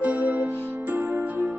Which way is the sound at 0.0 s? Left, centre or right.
Right.